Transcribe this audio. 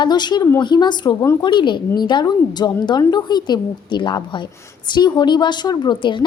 একাদশীর মহিমা শ্রবণ করিলে নিদারুণ যমদণ্ড হইতে মুক্তি লাভ হয়। শ্রী হরিবাসর ব্রতের।